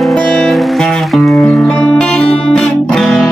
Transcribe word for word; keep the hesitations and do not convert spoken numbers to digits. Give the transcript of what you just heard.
(no speech)